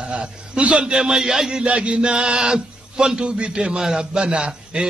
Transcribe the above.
N sonte ma ya ilahina, fontu bite ma rabbana.